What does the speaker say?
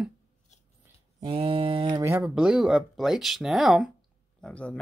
And we have a blue of Blake Snell. That was a